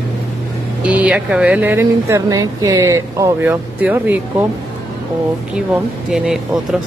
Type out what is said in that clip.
Y acabé de leer en internet que, obvio, Tío Rico o Kibón tiene otros